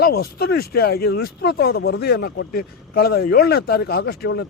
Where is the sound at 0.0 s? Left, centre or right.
Left.